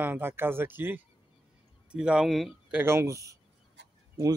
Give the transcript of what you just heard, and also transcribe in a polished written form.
Da casa aqui, pegar uns.